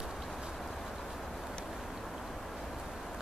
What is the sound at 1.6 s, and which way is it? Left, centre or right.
Vehicle, centre.